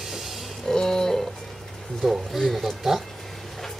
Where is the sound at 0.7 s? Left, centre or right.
Centre.